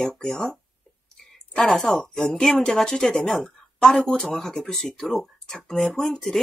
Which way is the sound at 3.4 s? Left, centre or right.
Centre.